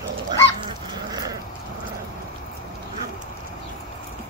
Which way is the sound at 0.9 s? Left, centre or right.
Centre.